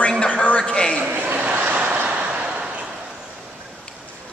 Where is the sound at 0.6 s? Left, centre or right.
Left.